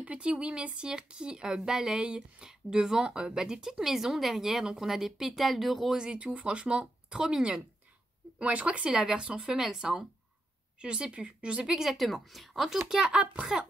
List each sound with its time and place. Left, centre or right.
0.0 s speech: right; by 5.9 s centre
5.9 s speech: centre
8.4 s speech: right